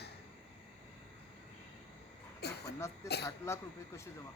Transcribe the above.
50 ते 60 लाख रुपये कसे जमा?